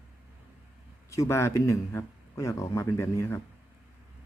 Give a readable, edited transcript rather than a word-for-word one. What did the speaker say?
Q bar เป็น 1 ครับ ก็อยากออกมาเป็นแบบนี้นะครับ